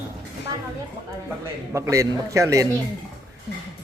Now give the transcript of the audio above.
บ้านเราเรียกบักอะไร บักเลนบักแค่เลน